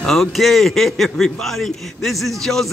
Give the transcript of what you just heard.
Okay, hey everybody, this is Joseph.